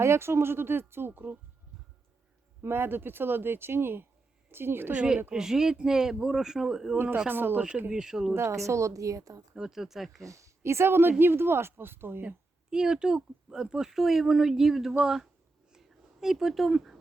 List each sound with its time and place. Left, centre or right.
0.0 s speech: right
2.6 s speech: right
4.9 s speech: right
5.3 s speech: centre
6.9 s speech: right
7.9 s speech: centre
8.3 s a woman's voice: right
9.6 s speech: centre
10.2 s speech: right
12.7 s speech: centre
15.7 s a sound: centre